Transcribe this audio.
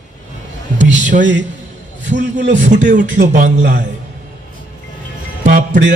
বিস্ময়ে ফুলগুলো ফুটে উঠল বাংলায়। পাপড়ির।